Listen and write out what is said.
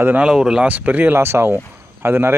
அதனால ஒரு லாஸ், பெரிய லாஸ் ஆகும். அது நிறைய.